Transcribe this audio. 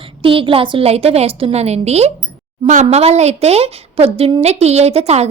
Tea గ్లాసుల్లో అయితే వేస్తున్నానండి. మా అమ్మ వాళ్ళైతే పొద్దున్నే టీ అయితే తాగుతారు.